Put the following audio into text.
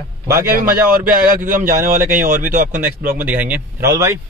बाकी अभी मजा और भी आएगा क्योंकि हम जाने वाले कहीं और भी, तो आपको नेक्स्ट ब्लॉग में दिखाएंगे। राहुल भाई।